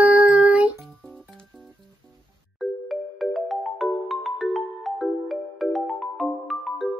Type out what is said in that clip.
ーイ。